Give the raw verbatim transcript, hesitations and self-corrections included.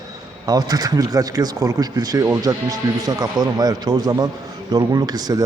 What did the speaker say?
Haftada birkaç kez korkunç bir şey olacakmış duygusuna kapılırım. Hayır. Çoğu zaman yorgunluk hissederim.